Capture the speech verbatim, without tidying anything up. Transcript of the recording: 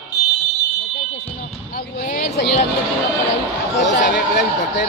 Me cae que si no, a fuerza, yo la vi por ahí. Vamos a ver, mi portero.